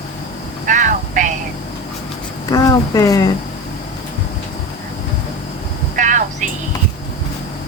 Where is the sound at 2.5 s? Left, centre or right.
Centre.